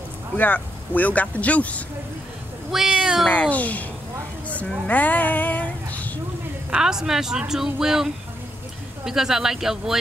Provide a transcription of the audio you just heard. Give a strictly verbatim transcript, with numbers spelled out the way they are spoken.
We got, Will got the juice. Will. Smash. Smash. I'll smash you too, Will, because I like your voice.